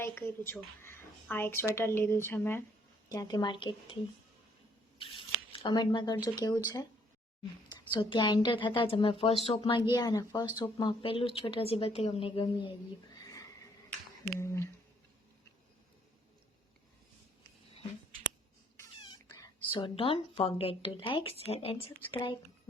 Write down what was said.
કર્યું છો. આ એક સ્વેટર લીધું છે મેં ત્યાંથી, માર્કેટથી. કમેન્ટમાં કરજો કેવું છે. સો ત્યાં એન્ટર થતાં જ અમે ફર્સ્ટ શોપમાં ગયા અને ફર્સ્ટ શોપમાં પહેલું જ સ્વેટર જે બતાવ્યું, અમને ગમી આવી ગયું. So don't forget to like, share and subscribe.